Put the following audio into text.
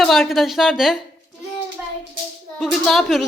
Merhaba arkadaşlar de. Merhaba arkadaşlar. Bugün ne yapıyoruz?